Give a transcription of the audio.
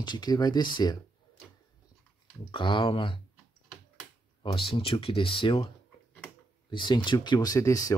Sentir que ele vai descer. Com calma. Ó, sentiu que desceu. E sentiu que você desceu.